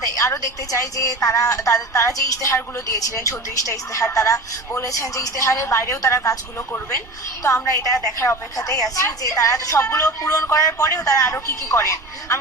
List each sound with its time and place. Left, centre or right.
0.0 s a woman's voice: left
7.4 s a woman's voice: left